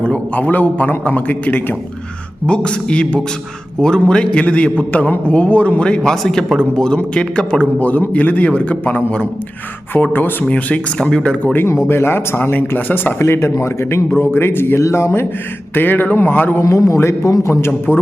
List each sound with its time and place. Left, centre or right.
0.0 s a man's voice: left
2.6 s speech: left
7.6 s a man's voice: left
10.4 s speech: left
10.9 s speech: centre
11.9 s a man's voice: left
13.1 s speech: left
14.8 s speech: left
15.7 s a man's voice: left
16.6 s a man's voice: left
17.9 s a man's voice: right